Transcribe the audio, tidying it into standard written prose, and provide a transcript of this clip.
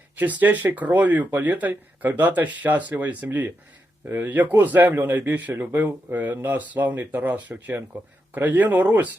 Чистейшей кровью политой когда-то счастливой земли. Яку землю найбільше любив наш славний Тарас Шевченко? Країну Русь.